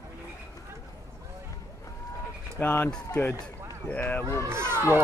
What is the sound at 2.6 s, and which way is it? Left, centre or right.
Speech, left.